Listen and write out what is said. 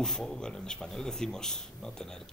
Bueno, en español decimos no tener.